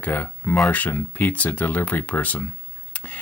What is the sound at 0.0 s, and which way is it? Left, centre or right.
Speech, left.